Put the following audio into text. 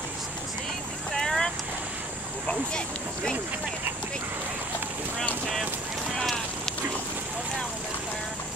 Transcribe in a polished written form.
Easy, Sarah. Get straight to the ramp. Straight to the ramp. Get around, Tam. Get around. Slow down a little bit, Sarah.